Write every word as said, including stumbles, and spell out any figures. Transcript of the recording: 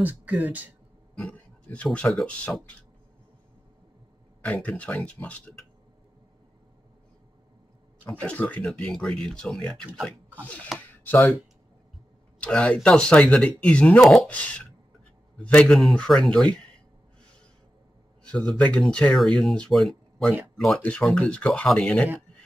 Good. Mm. It's also got salt and contains mustard. I'm just looking at the ingredients on the actual thing. So uh, it does say that it is not vegan friendly. So the vegetarians won't won't Yeah. like this one because it's got honey in it. Yeah.